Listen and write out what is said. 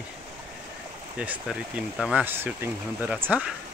यसरी तिनतामा सुटिङ हुँदो रहेछ।